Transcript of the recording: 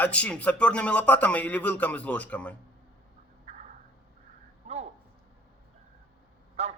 А чим? Саперними лопатами или вилками з ложками? Ну, там.